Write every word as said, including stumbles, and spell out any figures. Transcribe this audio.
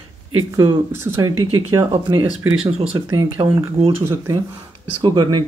एक सोसाइटी के क्या अपने एस्पिरेशंस हो सकते हैं, क्या उनके गोल्स हो सकते हैं, इसको करने।